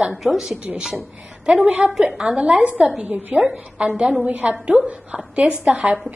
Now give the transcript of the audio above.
Control situation. Then we have to analyze the behavior and then we have to test the hypothesis.